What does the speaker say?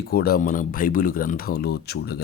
కూడా మన బైబిల్ గ్రంథంలో చూడగలం.